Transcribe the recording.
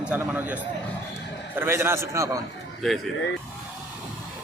మనం చేస్తున్నాం. సర్వే జనా సుఖినో భవంతు. జై శ్రీరామ్.